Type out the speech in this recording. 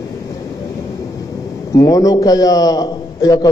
Mwono ukaya yaka.